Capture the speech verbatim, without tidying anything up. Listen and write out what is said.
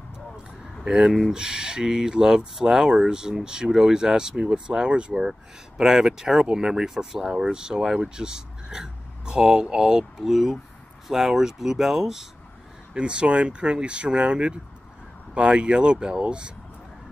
And she loved flowers, and she would always ask me what flowers were. But I have a terrible memory for flowers, so I would just call all blue flowers bluebells. And so I'm currently surrounded by yellow bells.